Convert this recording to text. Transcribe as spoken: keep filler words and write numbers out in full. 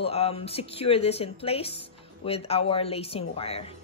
Um, secure this in place with our lacing wire.